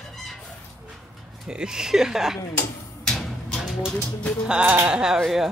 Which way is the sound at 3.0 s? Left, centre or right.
Centre.